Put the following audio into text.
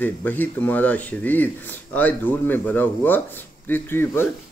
वही तुम्हारा शरीर आज धूल में भरा हुआ पृथ्वी पर।